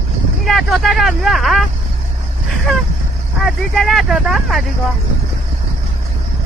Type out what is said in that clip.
你俩找咱这没啊？啊，这咱俩找咱嘛这个。